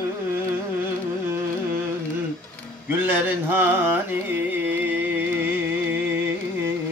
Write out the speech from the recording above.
Güllerin hani?